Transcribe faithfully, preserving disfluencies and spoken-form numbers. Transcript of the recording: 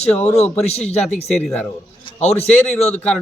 ಅವರು ಪರಿಶಿಷ್ಟ ಜಾತಿಗೆ ಸೇರಿದ್ದಾರೆ. ಅವರು ಅವರು ಸೇರಿರೋದು ಕಾರಣ.